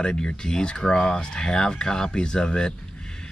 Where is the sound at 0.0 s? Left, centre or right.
Centre.